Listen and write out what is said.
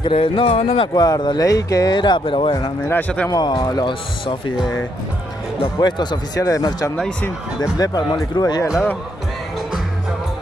No me acuerdo, leí que era, pero bueno, mirá, ya tenemos los puestos oficiales de merchandising de Leppard, Mötley Crüe allí al lado.